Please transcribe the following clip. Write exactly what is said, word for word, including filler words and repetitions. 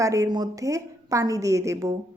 এর মধ্যে পানি দিয়ে দেব।